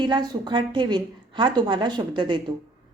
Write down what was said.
तिला सुखात ठेवीन हा तुम्हाला शब्द देतो.